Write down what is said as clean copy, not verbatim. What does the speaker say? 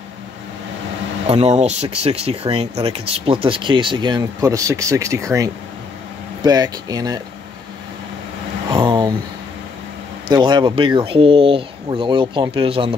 A normal 660 crank that I could split this case again, put a 660 crank back in it. It'll have a bigger hole where the oil pump is on the